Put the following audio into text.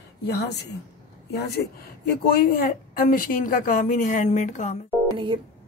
यहाँ से ये कोई मशीन का काम ही नहीं, हैंडमेड काम है। मैंने ये।